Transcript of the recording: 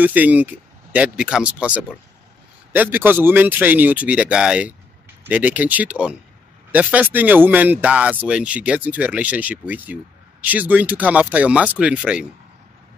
You think that becomes possible? That's because women train you to be the guy that they can cheat on. The first thing a woman does when she gets into a relationship with you, she's going to come after your masculine frame.